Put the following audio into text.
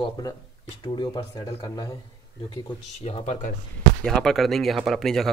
अपना स्टूडियो पर सेटल करना है, जो कि कुछ यहाँ पर कर देंगे, यहाँ पर अपनी जगह।